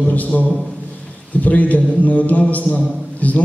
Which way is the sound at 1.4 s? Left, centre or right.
Left.